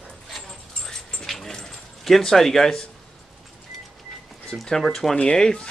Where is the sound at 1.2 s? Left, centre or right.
Centre.